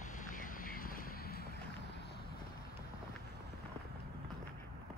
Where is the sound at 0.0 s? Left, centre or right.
Left.